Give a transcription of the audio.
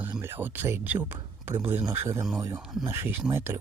Земля. Оцей дзьоб приблизно шириною на 6 метрів.